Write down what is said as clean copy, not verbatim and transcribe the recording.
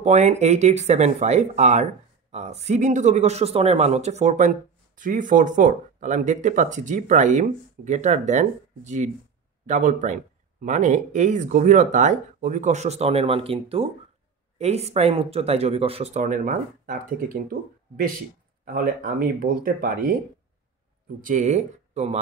0.8875 আর C বিন্দুতে অভিকর্ষ ত্বরণের মান হচ্ছে 4.344। তাহলে আমি দেখতে পাচ্ছি G prime greater than G double prime, মানে এইচ গভীরতায় অভিকর্ষ ত্বরণের মান কিন্তু এইচ প্রাইম উচ্চতায় যে অভিকর্ষ ত্বরণের মান তার থেকে কিন্তু বেশি। তাহলে আমি বলতে পারি যে তোমার